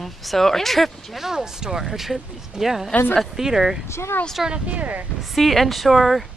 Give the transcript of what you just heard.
So our trip. General store. Our trip, yeah, and a theater. General store and a theater. Sea and Shore.